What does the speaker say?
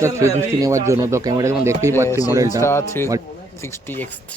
360 নেওয়ার জন্য। তো ক্যামেরা যেমন দেখতেই পাচ্ছি মডেলটা। 360 X।